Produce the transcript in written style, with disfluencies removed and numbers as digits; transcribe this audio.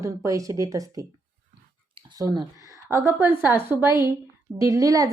पैसे देत असते. सोनल, अगं पण सासूबाई दिल्लीला.